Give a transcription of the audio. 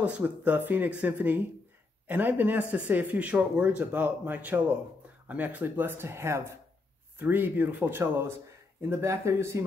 With the Phoenix Symphony, and I've been asked to say a few short words about my cello. I'm actually blessed to have three beautiful cellos. In the back there you see